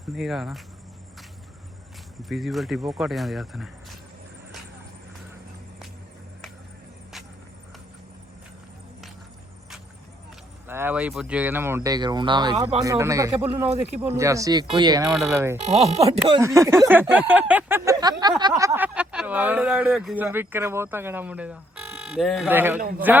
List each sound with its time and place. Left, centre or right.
0.2 s speech: centre
2.3 s speech: centre
10.7 s speech: centre
15.5 s speech: right
16.1 s speech: centre